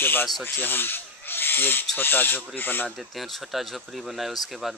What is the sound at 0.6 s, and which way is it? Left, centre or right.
Rub, left.